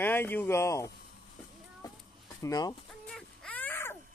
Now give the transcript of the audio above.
Where you go? No.